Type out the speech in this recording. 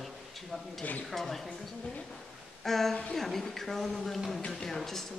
Do you want me to curl my fingers a little? Yeah, maybe curl them a little and go down just a